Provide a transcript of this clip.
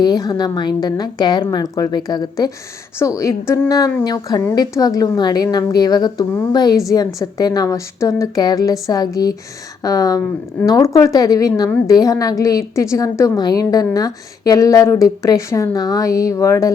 ದೇಹನ, ಮೈಂಡನ್ನು care ಮಾಡ್ಕೊಳ್ಬೇಕಾಗುತ್ತೆ. So ಇದನ್ನು ನೀವು ಖಂಡಿತವಾಗ್ಲೂ ಮಾಡಿ. ನಮಗೆ ಇವಾಗ ತುಂಬ ಈಸಿ ಅನಿಸುತ್ತೆ. ನಾವು ಅಷ್ಟೊಂದು ಕೇರ್ಲೆಸ್ ಆಗಿ ನೋಡ್ಕೊಳ್ತಾ ಇದ್ದೀವಿ ನಮ್ಮ ದೇಹನಾಗಲಿ. ಇತ್ತೀಚೆಗಂತೂ ಮೈಂಡನ್ನು ಎಲ್ಲರೂ ಡಿಪ್ರೆಷನ್ ಈ ವರ್ಡೆಲ್ಲ.